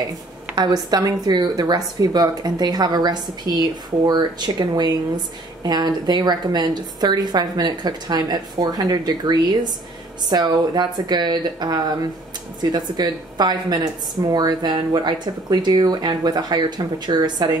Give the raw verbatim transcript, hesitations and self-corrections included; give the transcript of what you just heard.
I was thumbing through the recipe book and they have a recipe for chicken wings, and they recommend thirty-five minute cook time at four hundred degrees. So that's a good, um, let's see, that's a good five minutes more than what I typically do, and with a higher temperature setting.